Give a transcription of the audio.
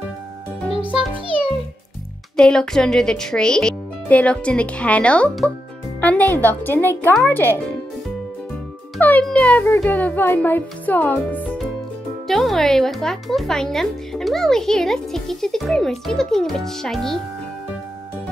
No socks here. They looked under the tree, they looked in the kennel, and they looked in the garden. I'm never gonna find my socks. Don't worry, Wick Wack, we'll find them. And while we're here, let's take you to the groomers. You're looking a bit shaggy.